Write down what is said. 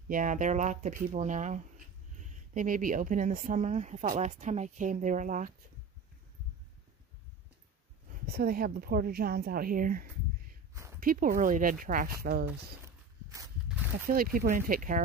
Yeah, they're locked to people now. They may be open in the summer. I thought last time I came they were locked. So they have the PortaJohns out here. People really did trash those. I feel like people didn't take care